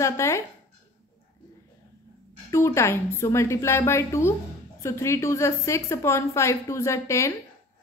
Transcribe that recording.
आता है 2 times. So multiply by 2. So 3 2s are 6 upon 5 2s are 10.